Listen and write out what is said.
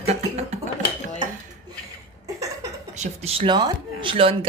شفت شلون؟ شلون؟